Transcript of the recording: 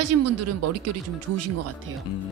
하신 분들은 머릿결이 좀 좋으신 것 같아요.